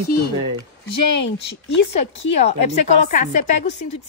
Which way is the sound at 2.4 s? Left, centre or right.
Left.